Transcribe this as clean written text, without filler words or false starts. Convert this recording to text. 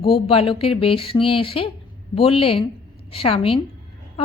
গোপ বালকের বেশ নিয়ে এসে বললেন, স্বামীন,